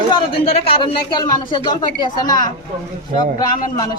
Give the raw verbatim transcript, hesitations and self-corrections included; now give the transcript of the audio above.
বারো দিন ধরে কারেন্ট নাই, কেল মানুষের জল পাইতে আছে না, সব গ্রামের মানুষ।